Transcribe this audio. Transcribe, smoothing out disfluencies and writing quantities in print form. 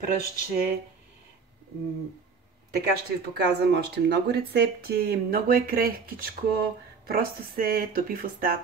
Пръстче. Така ще ви показвам още много рецепти. Много е крехкичко, просто се топи в устата.